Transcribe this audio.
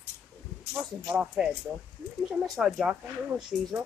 Forse farà freddo. Mi sono messo la giacca, sono sceso.